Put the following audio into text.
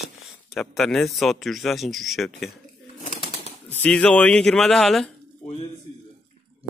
Kaptar necha soat yursa, shuncha uchyapti. Siza o'yinga kirmadi hali? O'ynaydi Siza.